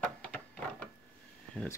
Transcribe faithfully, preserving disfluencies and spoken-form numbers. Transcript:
And it's